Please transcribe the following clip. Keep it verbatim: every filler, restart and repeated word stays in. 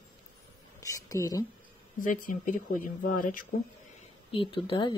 четыре. Затем переходим в арочку и туда.